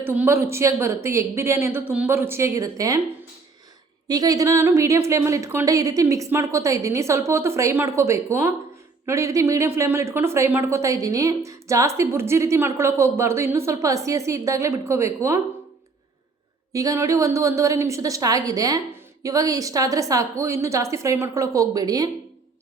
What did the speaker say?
ತುಂಬ ರುಚಿಯಾಗಿ ಬರುತ್ತೆ. ಎಗ್ ಬಿರಿಯಾನಿ ಅಂತೂ ತುಂಬ ರುಚಿಯಾಗಿರುತ್ತೆ. ಈಗ ಇದನ್ನು ನಾನು ಮೀಡಿಯಮ್ ಫ್ಲೇಮಲ್ಲಿ ಇಟ್ಕೊಂಡೆ ಈ ರೀತಿ ಮಿಕ್ಸ್ ಮಾಡ್ಕೋತಾ ಇದ್ದೀನಿ. ಸ್ವಲ್ಪ ಹೊತ್ತು ಫ್ರೈ ಮಾಡ್ಕೋಬೇಕು. ನೋಡಿ, ಈ ರೀತಿ ಮೀಡಿಯಮ್ ಫ್ಲೇಮಲ್ಲಿ ಇಟ್ಕೊಂಡು ಫ್ರೈ ಮಾಡ್ಕೋತಾ ಇದ್ದೀನಿ. ಜಾಸ್ತಿ ಬುರ್ಜಿ ರೀತಿ ಮಾಡ್ಕೊಳ್ಳೋಕೆ ಹೋಗಬಾರ್ದು, ಇನ್ನೂ ಸ್ವಲ್ಪ ಹಸಿ ಹಸಿ ಇದ್ದಾಗಲೇ ಬಿಟ್ಕೋಬೇಕು. ಈಗ ನೋಡಿ, 1-1.5 ನಿಮಿಷದಷ್ಟು ಆಗಿದೆ. ಇವಾಗ ಇಷ್ಟಾದರೆ ಸಾಕು, ಇನ್ನೂ ಜಾಸ್ತಿ ಫ್ರೈ ಮಾಡ್ಕೊಳ್ಳೋಕೆ ಹೋಗಬೇಡಿ.